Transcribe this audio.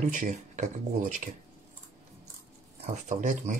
Колючие, как иголочки. А вставлять мы